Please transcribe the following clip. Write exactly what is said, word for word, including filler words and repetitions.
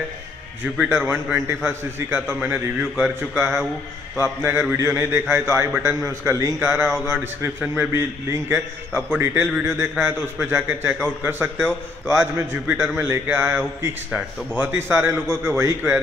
Jupiter one twenty five C C का तो मैंने रिव्यू कर चुका है हूँ, तो आपने अगर वीडियो नहीं देखा है तो आई बटन में उसका लिंक आ रहा होगा, डिस्क्रिप्शन में भी लिंक है, तो आपको डिटेल वीडियो देखना है तो उस पर जाके चेकआउट कर सकते हो। तो आज मैं जुपिटर में लेके आया हूँ किक स्टार्ट। तो बहुत ही सारे लोगों के वही क्वेरी।